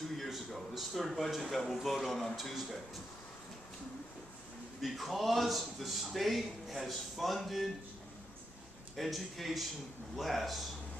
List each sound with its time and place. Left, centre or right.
0.3 s speech: centre
4.8 s speech: centre
8.9 s speech: centre